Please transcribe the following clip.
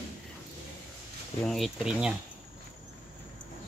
Ito yung E3 niya.